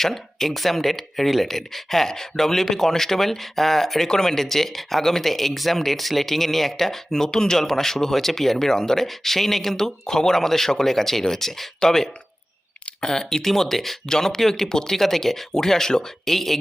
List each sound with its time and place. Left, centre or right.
0.0 s speech: centre
13.1 s speech: centre
14.1 s speech: centre